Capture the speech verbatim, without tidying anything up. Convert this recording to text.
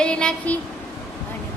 નાખી અને.